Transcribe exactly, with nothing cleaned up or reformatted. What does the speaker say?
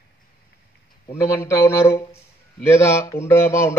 ఉండమంటా ఉన్నారు, లేదా ఉండమా ఉండ.